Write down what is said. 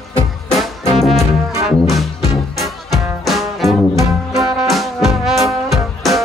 (no speech)